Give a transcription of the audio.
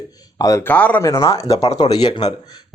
அதற்கு காரணம் என்னன்னா இந்த படத்தோட இயக்குனர்.